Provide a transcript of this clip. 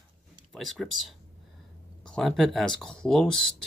Vice grips. Clamp it as close